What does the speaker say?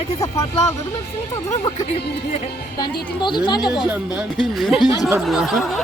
Herkese farklı aldırdım, hepsinin tadına bakayım diye. Ben diyetimi bozdum, sen de boz. Yemeyeceğim ben, yemeyeceğim ya.